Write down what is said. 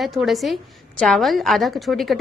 थोड़े से चावल, आधा छोटी कटोरी।